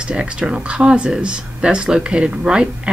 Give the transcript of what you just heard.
To external causes, that's located right